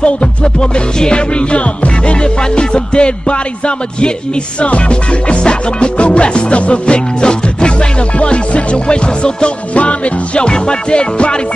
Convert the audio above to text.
Fold them, flip them, and carry them. And if I need some dead bodies, I'ma get me some and stack them with the rest of the victims. This ain't a bloody situation, so don't vomit, yo. My dead bodies.